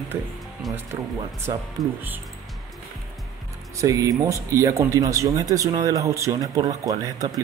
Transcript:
Nuestro WhatsApp Plus. Seguimos y a continuación esta es una de las opciones por las cuales esta aplicación.